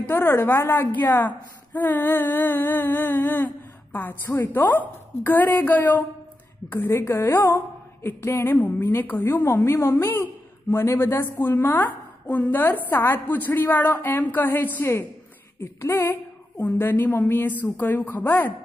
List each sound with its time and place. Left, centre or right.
0.0 s a woman's voice: left